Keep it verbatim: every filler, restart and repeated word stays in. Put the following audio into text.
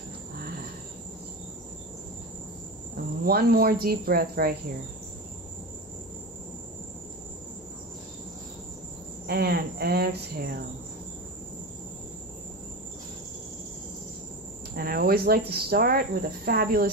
And one more deep breath right here. And exhale. And I always like to start with a fabulous